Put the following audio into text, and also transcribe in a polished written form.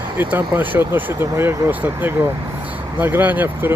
I tam pan się odnosi do mojego ostatniego nagrania, w którym